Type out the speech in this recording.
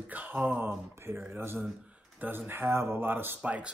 Calm pear. It doesn't have a lot of spikes.